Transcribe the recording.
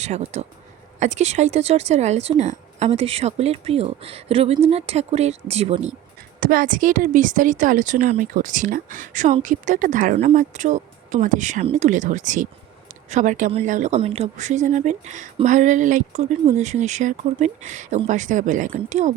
স্বাগত। আজকে সাহিত্য চর্চার আলোচনা আমাদের সকলের প্রিয় রবীন্দ্রনাথ ঠাকুরের জীবনী। তবে আজকে এটার বিস্তারিত আলোচনা আমি করছি না, সংক্ষিপ্ত একটা ধারণা মাত্র তোমাদের সামনে তুলে ধরছি। সবার কেমন লাগলো কমেন্টে অবশ্যই জানাবেন, ভালো লাগলে লাইক করবেন, বন্ধুদের সঙ্গে শেয়ার করবেন এবং পাশে থাকা বেল আইকনটি।